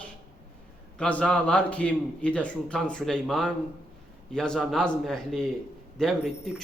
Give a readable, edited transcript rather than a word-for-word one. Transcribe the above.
Gazalar kim ide Sultan Süleyman, yaza nazm ehli devrettikçe.